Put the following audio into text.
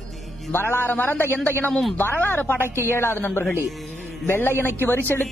வரலாறு மறந்த எந்த இனமும் வரலாறு படைக்க இயலாது நண்பர்களே. வெள்ளையனுக்கு வரி செலுத்தி.